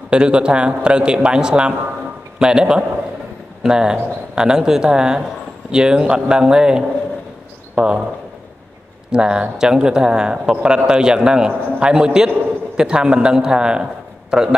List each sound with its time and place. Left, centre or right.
0.1 s speech: right
9.1 s speech: centre